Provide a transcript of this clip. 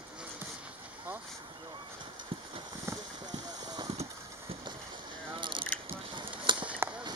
Huh?